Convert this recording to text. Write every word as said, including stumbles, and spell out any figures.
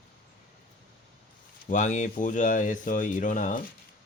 왕이 보좌에서 일어나.